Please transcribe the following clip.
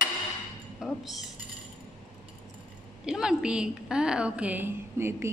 Oops. Di naman pink. Ah, okay. May pink.